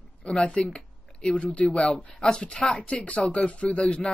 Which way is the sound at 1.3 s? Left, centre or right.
Left.